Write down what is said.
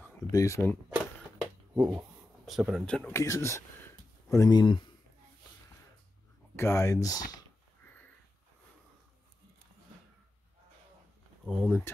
The basement. Whoa, stepping on Nintendo cases. But I mean, guides. All